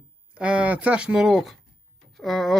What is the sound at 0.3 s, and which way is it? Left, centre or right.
A man's voice, centre.